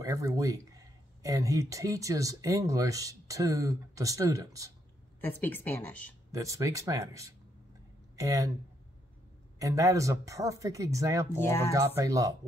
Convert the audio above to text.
Every week. And he teaches English to the students. That speak Spanish. That speak Spanish. And that is a perfect example of agape love.